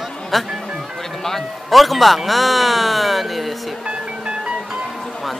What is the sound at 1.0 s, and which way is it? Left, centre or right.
Music, centre.